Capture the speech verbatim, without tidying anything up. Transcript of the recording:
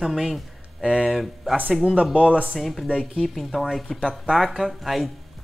Também é, a segunda bola sempre da equipe, então a equipe ataca, aí.